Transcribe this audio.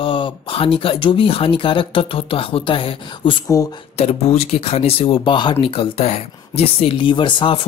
जो भी हानिकारक तत्व होता है उसको तरबूज के खाने से वो बाहर निकलता है, जिससे लीवर साफ।